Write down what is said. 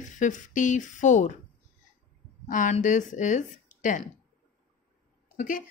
54 and this is 10. Okay.